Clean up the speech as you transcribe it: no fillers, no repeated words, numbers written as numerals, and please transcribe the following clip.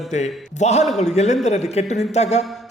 ವಾಹನಗಳು ಎಲ್ಲೆಂದರಲ್ಲಿ ಕೆಟ್ಟು ನಿಂತಾಗ.